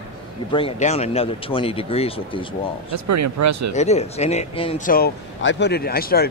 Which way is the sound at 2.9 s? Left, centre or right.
Right.